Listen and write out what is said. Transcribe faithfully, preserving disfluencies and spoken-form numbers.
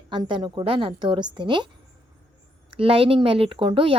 ಅಂತಲೂ ಕೂಡ ನಾನು ತೋರಿಸ್ತೀನಿ. ಲೈನಿಂಗ್ ಮೇಲೆ ಇಟ್ಕೊಂಡು.